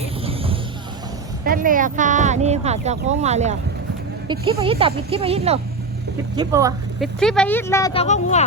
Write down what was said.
เสร็จแล้วค่ะ นี่ค่ะเจ้าของมาแล้ว ปิดคลิปไปอีกต่อปิดคลิปไปอีกเลย ชิปชิปปะวะ ปิดคลิปไปอีกเลยเจ้าของวัว